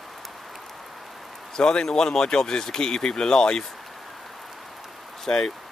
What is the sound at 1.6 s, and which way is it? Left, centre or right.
Speech, left.